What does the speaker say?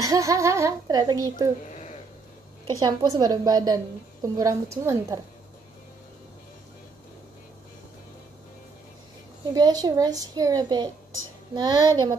Ternyata gitu. Kayak shampoo sebadan badan, tumbuh rambut semua ntar. Maybe I should rest here a bit. Nah, dia mau.